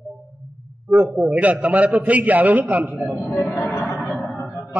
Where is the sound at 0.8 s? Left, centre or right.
Right.